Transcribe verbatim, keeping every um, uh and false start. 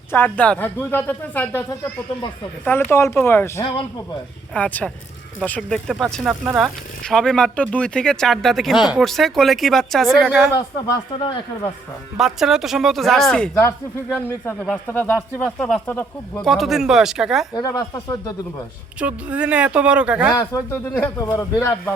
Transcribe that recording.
চার দাঁত। হ্যাঁ, দুই দাঁতে চার দাঁত হচ্ছে প্রথম বাচ্চা দিছে। তাহলে তো অল্প বয়স। হ্যাঁ, অল্প বয়স। আচ্ছা দর্শক দেখতে পাচ্ছেন আপনারা, সবে মাত্র দুই থেকে চার দাঁতে কিন্তু হ্যাঁ। পড়ছে। কোলে কি বাচ্চা আছে কাকা? এটা মেয়ে বাচ্চা, বাচ্চাটা একের বাচ্চা। বাচ্চারা তো সম্ভবত jersey. হ্যাঁ, jersey Friesian mix আছে। বাচ্চাটা জার্সি বাচ্চা, বাচ্চাটা খুব গোদ। কতদিন বয়স কাকা? এটা বাচ্চা চোদ্দ দিন বয়স। চোদ্দ দিনে এত বড় কাকা? হ্যাঁ, চোদ্দ দিনে এত বড় বিরাট।